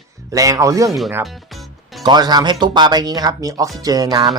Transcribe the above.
แรงเอาเรื่องอยู่นะครับ ก็จะทำให้ตู้ปลาใบนี้นะครับมีออกซิเจนในน้ำ